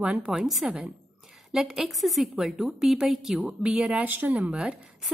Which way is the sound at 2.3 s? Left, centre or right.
Centre.